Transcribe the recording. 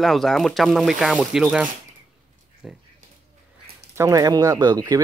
Là giá 150k 1 kg. Trong này em ở phía.